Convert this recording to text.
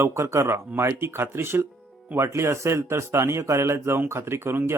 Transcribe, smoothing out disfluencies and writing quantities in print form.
लवकर करा. माहिती खात्रीशीर वाटली असेल तर स्थानीय कार्यालयात जाऊन खात्री करून घ्या.